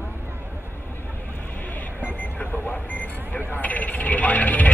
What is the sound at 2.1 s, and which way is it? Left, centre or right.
Mechanisms, left.